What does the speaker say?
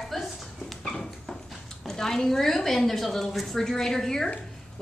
Breakfast, the dining room, and there's a little refrigerator here.